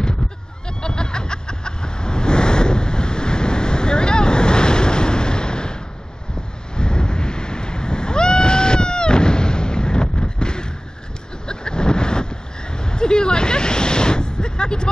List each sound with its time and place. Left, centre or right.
0.7 s vehicle: left
6.8 s a sound: left
11.4 s vehicle: left